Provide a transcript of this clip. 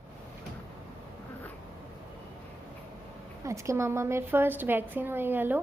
আজকে মাম্মামের first vaccine হয়ে গেল।